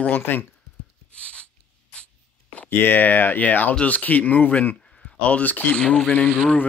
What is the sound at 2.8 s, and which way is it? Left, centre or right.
Speech, left.